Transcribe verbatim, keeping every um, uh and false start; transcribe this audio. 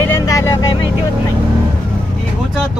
पहिल्यांदा आलं काय माहिती होत नाही. ती.